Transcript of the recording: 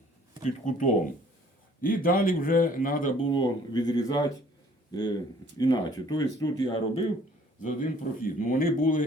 Під кутом. І далі вже треба було відрізати иначе. Тобто тут я робив за один прохід. Ну, вони були.